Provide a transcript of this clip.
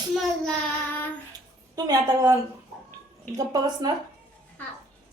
मला. तुम्ही आता गप्पा बसणार? हा.